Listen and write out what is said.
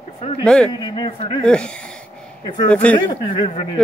If he.